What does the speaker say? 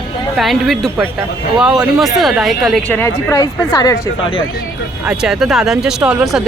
Pant with dupatta. Wow, आणि मस्त दादा हे कलेक्शन. ह्याची प्राईस पण 850. 850. अच्छा, तर दादांच्या स्टॉलवर सध्या.